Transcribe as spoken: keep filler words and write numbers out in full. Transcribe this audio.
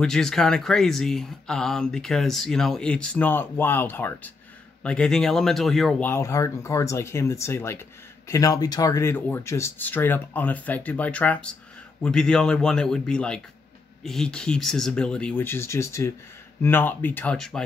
Which is kind of crazy um, because, you know, it's not Wildheart. Like, I think Elemental Hero Wildheart and cards like him that say, like, cannot be targeted or just straight up unaffected by traps would be the only one that would be like, he keeps his ability, which is just to not be touched by